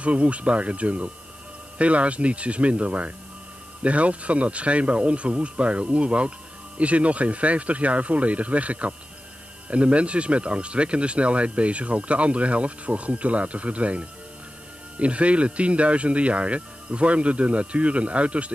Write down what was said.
Onverwoestbare jungle. Helaas, niets is minder waar. De helft van dat schijnbaar onverwoestbare oerwoud is in nog geen 50 jaar volledig weggekapt. En de mens is met angstwekkende snelheid bezig ook de andere helft voor goed te laten verdwijnen. In vele tienduizenden jaren vormde de natuur een uiterst